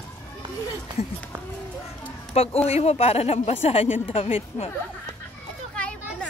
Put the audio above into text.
Pag uwi mo, para nang basahan yung damit mo. Ito, kaya ko na.